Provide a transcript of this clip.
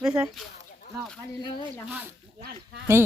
ไปใส่ เลาะไปเรื่อยๆ แล้วฮอดร้านค้า นี่